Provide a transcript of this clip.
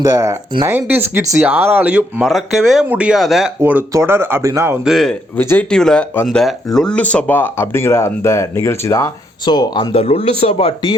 இந்த 90s kids யாராலையும் மறக்கவே முடியாத ஒரு தொடர் அப்படின்னா வந்து விஜய் டிவியில் வந்த லொள்ளு சபா அப்படிங்கிற அந்த நிகழ்ச்சி தான். ஸோ அந்த லொள்ளு சபா டீம்.